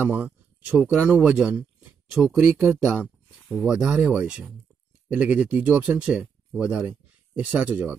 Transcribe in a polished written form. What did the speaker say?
આમાં છોકરાનું વજન છોકરી કરતાં વધારે હોય છે, એટલે કે જે ત્રીજો ઓપ્શન છે વધારે, એ સાચો જવાબ.